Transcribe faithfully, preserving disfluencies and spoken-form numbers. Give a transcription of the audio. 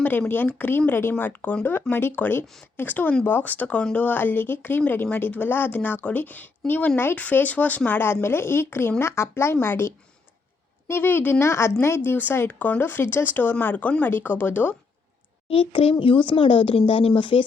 ರೆಮಿಡಿಯನ್ cream ready ಮಾಡಿಕೊಂಡು ಮಡಿಕೊಳ್ಳಿ. Next ಒಂದು box ತಗೊಂಡು ಅಲ್ಲಿಗೆ ಕ್ರೀಮ್ ರೆಡಿ ಮಾಡಿದ್ವಲ್ಲ, ಅದನ್ನು ಹಾಕ್ಕೊಳ್ಳಿ. ನೀವು night face wash ಮಾಡಾದಮೇಲೆ ಈ ಕ್ರೀಮ್ನ ಅಪ್ಲೈ ಮಾಡಿ. ನೀವು ಇದನ್ನು ಹದಿನೈದು ದಿವಸ ಇಟ್ಕೊಂಡು ಫ್ರಿಜ್ಜಲ್ಲಿ ಸ್ಟೋರ್ ಮಾಡ್ಕೊಂಡು ಮಡಿಕೋಬೋದು. ಈ ಕ್ರೀಮ್ ಯೂಸ್ ಮಾಡೋದ್ರಿಂದ ನಿಮ್ಮ ಫೇಸ್.